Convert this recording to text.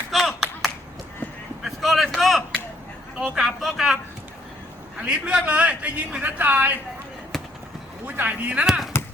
Go, let's go, let's go. โตกลับโตกลับ อาลีฟเลือกเลย จะยิงหรือจะจ่าย โอ้ยจ่ายดีนะน่ะ。